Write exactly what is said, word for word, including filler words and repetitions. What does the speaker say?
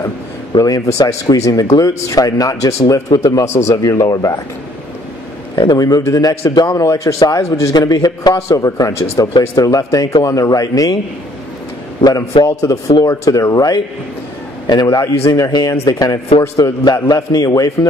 Really emphasize squeezing the glutes. Try not just lift with the muscles of your lower back. And then we move to the next abdominal exercise, which is gonna be hip crossover crunches. They'll place their left ankle on their right knee, let them fall to the floor to their right, and then without using their hands, they kind of force the, that left knee away from their